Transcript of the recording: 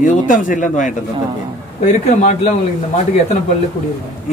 இது உத்தம சைட்லேருந்து வாங்கிட்டு வந்தோம் தம்பி. இப்போ இருக்கிற மாட்டில் உங்களுக்கு இந்த மாட்டுக்கு எத்தனை பல்லு கூடியிருக்கு?